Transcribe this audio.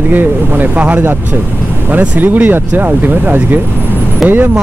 আজকে মানে পাহাড় যাচ্ছে, মানে শিলিগুড়ি যাচ্ছে আলটিমেট আজকে। এই যে।